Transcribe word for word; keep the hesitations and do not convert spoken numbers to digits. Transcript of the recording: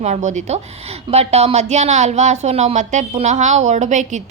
ಮಾಡ್ಬೋದಿತ್ತು. ಬಟ್ ಮಧ್ಯಾಹ್ನ ಅಲ್ವಾ, ಸೊ ನಾವು ಮತ್ತೆ ಪುನಃ ಹೊರಡಬೇಕಿತ್ತು.